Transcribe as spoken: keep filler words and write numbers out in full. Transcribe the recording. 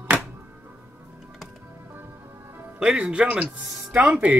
Ladies and gentlemen, Stumpy.